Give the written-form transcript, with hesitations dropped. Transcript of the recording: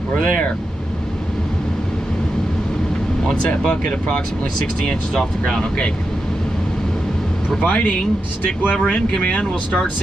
We're there. Once that bucket approximately 60 inches off the ground. Okay. Providing stick lever in command, we'll start.